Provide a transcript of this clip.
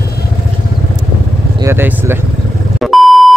ইয়াতে আহিছিলে।